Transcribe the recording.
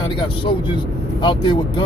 They got soldiers out there with guns.